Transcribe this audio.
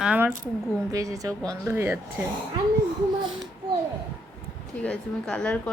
আমার খুব ঘুম পেয়েছে, চোখ বন্ধ হয়ে যাচ্ছে। আমি ঘুমাবো পরে। ঠিক আছে, তুমি কালার।